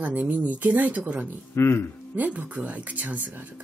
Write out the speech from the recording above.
がね、見に行けないところに、ね、僕は行くチャンスがある。